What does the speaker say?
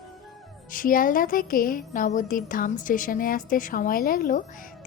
শিয়ালদা থেকে নবদ্বীপ ধাম স্টেশনে আসতে সময় লাগলো।